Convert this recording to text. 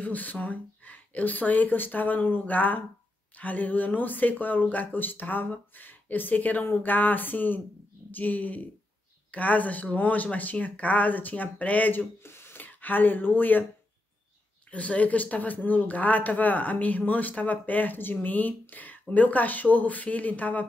Um sonho. Eu sonhei que eu estava num lugar, aleluia, eu não sei qual é o lugar que eu estava. Eu sei que era um lugar assim de casas longe, mas tinha casa, tinha prédio, aleluia. Eu sonhei que eu estava no lugar, a minha irmã estava perto de mim, o meu cachorro, o filho, estava.